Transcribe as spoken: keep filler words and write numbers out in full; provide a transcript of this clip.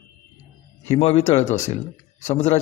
हिम वितळत असेल, समुद्राच्या.